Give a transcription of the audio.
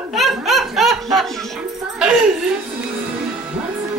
Laughter, learning, and fun. Sesame Street. Once